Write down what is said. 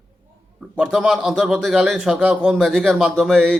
বর্তমান অন্তর্বর্তীকালীন সরকার কোন ম্যাজিকের মাধ্যমে এই